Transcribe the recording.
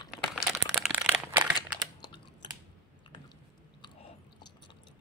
(no speech)